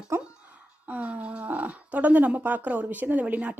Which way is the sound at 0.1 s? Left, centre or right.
Right.